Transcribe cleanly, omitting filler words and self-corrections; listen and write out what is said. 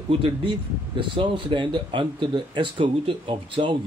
Would leave the Southland under the escort of Zhao.